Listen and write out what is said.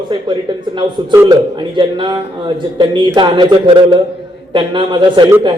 व्यवसाय पर्यटनचं नाव सुचवलं आणि ज्यांना त्यांनी इथं आणायचं ठरवलं त्यांना माझा सॅल्यूट आहे.